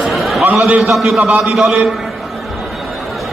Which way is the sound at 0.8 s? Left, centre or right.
Centre.